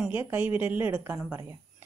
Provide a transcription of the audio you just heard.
സംഖ്യ കൈവിരലിൽ എടുക്കാനും പറയാം.